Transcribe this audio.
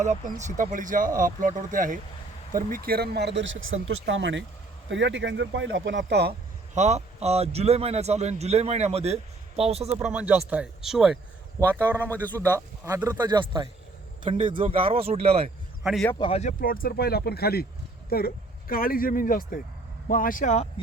आज आपण सीताफळीच्या प्लॉटवरती आहे. तर मी केरन मार्गदर्शक संतोष तामाणे. तर या ठिकाणी जर पाहिलं आपण, आता हा जुलै महिना चालू आहे आणि जुलै महिन्यामध्ये पावसाचं प्रमाण जास्त आहे, शिवाय वातावरणामध्ये सुद्धा आर्द्रता जास्त आहे, थंडी जो गारवा सुटलेला आहे. आणि हा जे प्लॉट जर पाहिलं आपण खाली तर काळी जमीन जास्त आहे. मग अशा.